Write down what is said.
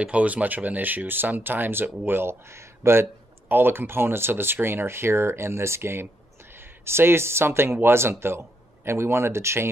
Pose much of an issue. Sometimes it will, but all the components of the screen are here in this game. Say something wasn't though, and we wanted to change.